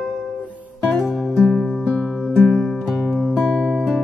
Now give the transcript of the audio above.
(no speech)